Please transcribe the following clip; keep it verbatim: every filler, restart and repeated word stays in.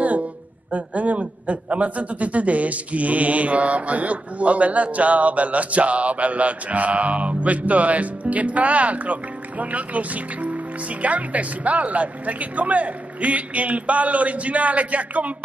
Ammazza tutti i tedeschi. Oh bella ciao, bella ciao, bella ciao. Questo è che tra l'altro non, non, non si, si canta e si balla, perché com'è il, il ballo originale che accompagna?